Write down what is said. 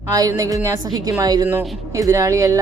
ആയിരുന്നെങ്കിൽ ഞാൻ സഹിക്കുമായിരുന്നു. എതിരാളിയല്ല.